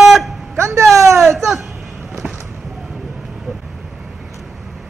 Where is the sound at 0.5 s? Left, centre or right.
Right.